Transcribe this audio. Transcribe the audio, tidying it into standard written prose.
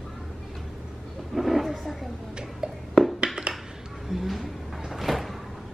The second one.